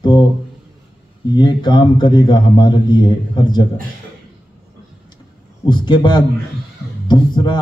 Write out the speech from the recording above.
तो ये काम करेगा हमारे लिए हर जगह। उसके बाद दूसरा।